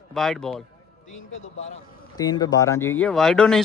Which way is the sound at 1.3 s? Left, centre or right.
Left.